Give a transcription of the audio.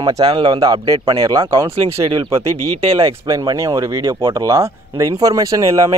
நம்ம சேனலில் வந்து அப்டேட் பண்ணிடலாம். கவுன்சிலிங் ஷெடியூல் பற்றி டீட்டெயிலாக எக்ஸ்பிளைன் பண்ணி ஒரு வீடியோ போட்டுடலாம். இந்த இன்ஃபர்மேஷன் எல்லாமே.